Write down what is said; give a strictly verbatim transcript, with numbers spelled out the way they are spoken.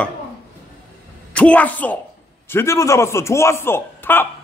좋았어. 제대로 잡았어. 좋았어. 탑.